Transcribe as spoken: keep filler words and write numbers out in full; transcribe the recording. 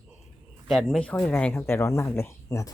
แดดไม่ค่อยแรงครับแต่ร้อนมากเลยเหงื่อ